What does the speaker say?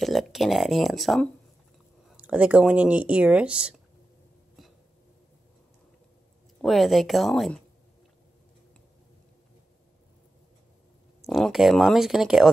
You looking at, handsome? Are they going in your ears? Where are they going? Okay, mommy's going to get... Oh,